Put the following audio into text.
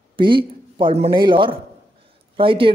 P pulmonale or right.